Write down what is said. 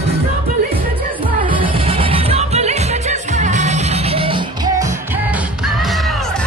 Don't believe me, just watch. Don't believe me, just watch. Hey, hey, hey, oh!